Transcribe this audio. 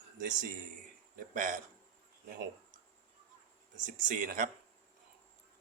ได้4ได้8ได้6เป็น14นะครับ